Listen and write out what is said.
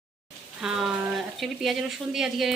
হ্যাঁ, অ্যাকচুয়ালি পেঁয়াজ রসুন দিয়ে আজকে।